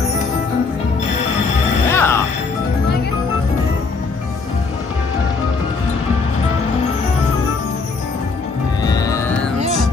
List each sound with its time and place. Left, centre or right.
1.9 s music: centre
8.8 s music: centre